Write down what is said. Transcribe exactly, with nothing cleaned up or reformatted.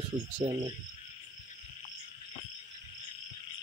Dze me.